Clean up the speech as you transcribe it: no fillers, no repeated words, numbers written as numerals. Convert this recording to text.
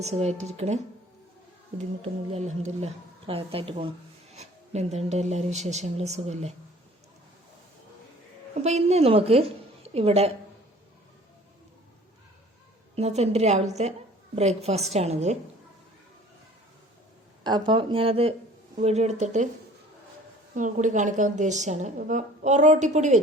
സുഖമായിട്ടിരിക്കണേ, ബുദ്ധിമുട്ടൊന്നുമില്ല, അൽഹംദുലില്ലാ, റാഹത്തായിട്ട് പോകണം. പിന്നെ എന്തുണ്ട് എല്ലാവരും വിശേഷങ്ങൾ? സുഖമല്ലേ? അപ്പോൾ ഇന്ന് നമുക്ക് ഇവിടെ ഇന്നത്തെ എന്റെ രാവിലത്തെ ബ്രേക്ക്ഫാസ്റ്റാണിത്. അപ്പോൾ ഞാനത് വീഡിയോ എടുത്തിട്ട് നിങ്ങൾ കൂടി കാണിക്കാൻ ഉദ്ദേശിച്ചാണ്. അപ്പോൾ ഒറോട്ടിപ്പൊടി.